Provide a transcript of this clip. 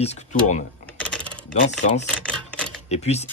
Disque tourne dans ce sens et puisse